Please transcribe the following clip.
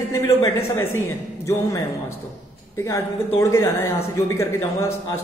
जितने भी लोग बैठे हैं सब ऐसे ही हैं, जो हूं मैं हूं आज तो, ठीक है। आज मुझे तोड़ के जाना है यहाँ से, जो भी करके जाऊंगा आज।